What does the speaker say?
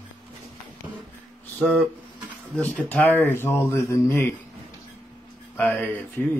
So, this guitar is older than me by a few